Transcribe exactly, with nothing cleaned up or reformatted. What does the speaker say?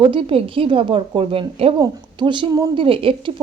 প্রদীপে ঘি ব্যবহার করবেন এবং তুলসী মন্দিরে একটি।